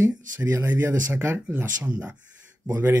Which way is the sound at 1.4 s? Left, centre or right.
Right.